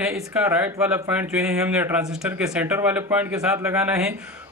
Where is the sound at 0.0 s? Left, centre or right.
Centre.